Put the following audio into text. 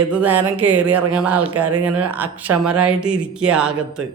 ഏത് നേരം കയറി ഇറങ്ങണ ആൾക്കാരിങ്ങനെ അക്ഷമരായിട്ട് ഇരിക്കുക അകത്ത്.